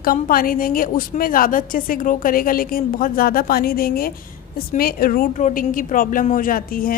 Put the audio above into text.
कम पानी देंगे उसमें ज़्यादा अच्छे से ग्रो करेगा, लेकिन बहुत ज़्यादा पानी देंगे इसमें रूट रोटिंग की प्रॉब्लम हो जाती है।